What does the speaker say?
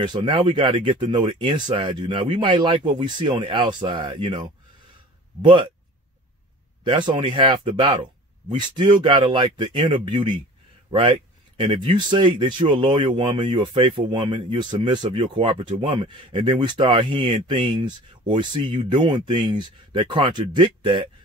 So now we got to get to know the inside you. Now, we might like what we see on the outside, you know, but that's only half the battle. We still got to like the inner beauty, right? And if you say that you're a loyal woman, you're a faithful woman, you're submissive, you're a cooperative woman, and then we start hearing things or see you doing things that contradict that,